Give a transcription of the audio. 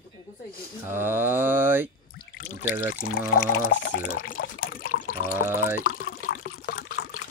はーい。いただきます。はーい。